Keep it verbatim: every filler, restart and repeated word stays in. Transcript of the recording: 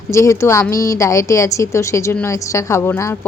যেহেতু আমি ডায়েটে আছি, তো সেজন্য এক্সট্রা খাবো না।